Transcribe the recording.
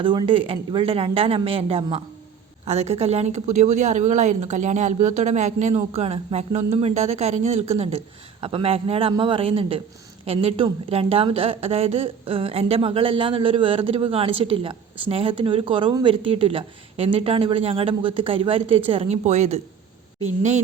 അതുകൊണ്ട് ഇവളുടെ രണ്ടാനമ്മയെ എന്റെ അമ്മ. അതൊക്കെ കല്യാണിക്ക് പുതിയ പുതിയ അറിവുകളായിരുന്നു. കല്യാണി അത്ഭുതത്തോടെ മാഗ്നയെ നോക്കുകയാണ്. മാഗ്ന ഒന്നും മിണ്ടാതെ കരഞ്ഞു നിൽക്കുന്നുണ്ട്. അപ്പം മാഗ്നയുടെ അമ്മ പറയുന്നുണ്ട്, എന്നിട്ടും രണ്ടാമത്, അതായത് എന്റെ മകളല്ല എന്നുള്ളൊരു വേർതിരിവ് കാണിച്ചിട്ടില്ല, സ്നേഹത്തിന് ഒരു കുറവും വരുത്തിയിട്ടില്ല. എന്നിട്ടാണ് ഇവൾ ഞങ്ങളുടെ മുഖത്ത് കരിവാരി തേച്ച് ഇറങ്ങിപ്പോയത്. പിന്നെ.